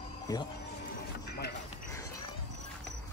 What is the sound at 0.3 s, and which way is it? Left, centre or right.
Speech, centre.